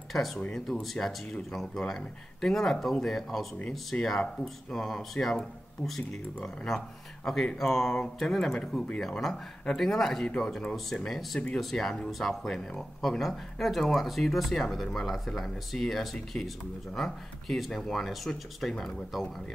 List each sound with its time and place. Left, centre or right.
0.1 s speech: centre
0.4 s speech: centre
3.9 s speech: left
4.4 s speech: centre